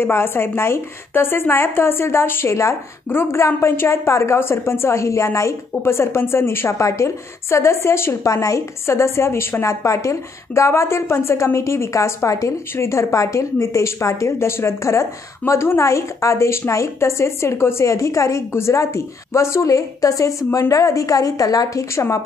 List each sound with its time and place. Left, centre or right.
0.0 s a woman's voice: left
6.8 s a woman's voice: left
8.3 s a woman's voice: left